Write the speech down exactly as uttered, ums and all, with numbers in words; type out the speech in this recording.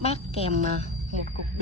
Bác kèm một cục.